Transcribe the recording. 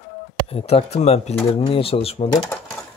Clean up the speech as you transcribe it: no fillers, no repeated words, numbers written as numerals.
Taktım ben pillerini. Niye çalışmadı?